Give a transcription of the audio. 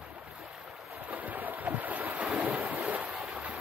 (no speech)